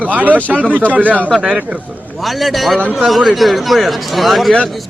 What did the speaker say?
వాడే షెల్టర్ ఇచ్చాడు కుటుంబ సభ్యులే అంతా డైరెక్టర్స్. వాళ్ళంతా కూడా ఇటు వెళ్ళిపోయారు. భార్య.